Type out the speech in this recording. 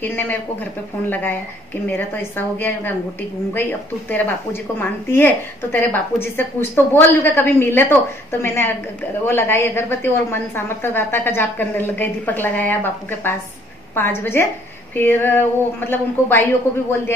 ने मेरे को घर पे फोन लगाया कि मेरा तो ऐसा हो गया, अंगूठी घूम गई, अब तू तेरे बापूजी को मानती है तो तेरे बापूजी से कुछ तो बोल लूँगा कभी मिले तो। मैंने वो लगाई अगरबत्ती और मन सामर्थ्य दाता का जाप करने लग गई, दीपक लगाया बापू के पास 5 बजे। फिर वो मतलब उनको बाइयों को भी बोल दिया।